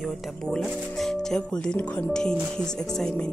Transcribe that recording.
Dabula. Jack couldn't contain his excitement.